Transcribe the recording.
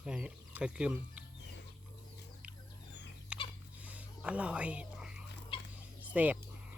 ไข่เค็ม อร่อย แซ่บ